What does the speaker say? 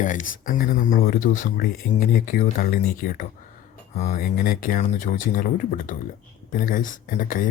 Guys, അങ്ങനെ നമ്മൾ ഒരു ദിവസം കൂടി എങ്ങനെയൊക്കെയോ തള്ളി നീക്കി കേട്ടോ. എങ്ങനെയൊക്കെയാണെന്ന് ചോദിച്ചു കഴിഞ്ഞാൽ ഒരു പിടുത്തമില്ല. പിന്നെ ഗൈസ്, എന്റെ കൈ.